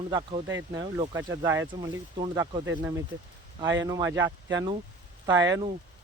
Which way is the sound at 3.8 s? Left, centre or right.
Centre.